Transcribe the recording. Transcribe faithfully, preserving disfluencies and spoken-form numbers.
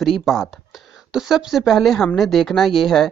Free path. तो सबसे पहले हमने देखना ये है।